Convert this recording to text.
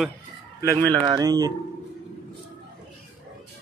Plug में लगा रहे हैं ये।